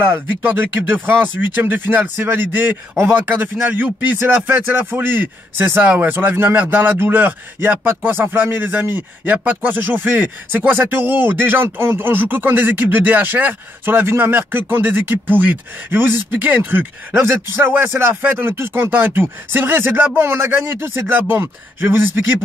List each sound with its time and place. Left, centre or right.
0.0 s speech: right
17.1 s speech: right